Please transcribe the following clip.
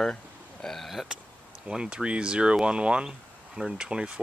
At 13011, 124.